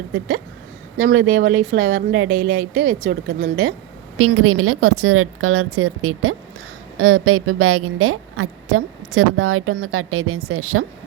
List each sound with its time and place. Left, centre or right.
0.1 s a woman's voice: right
2.3 s speech: right
3.2 s speech: right
4.2 s a woman's voice: right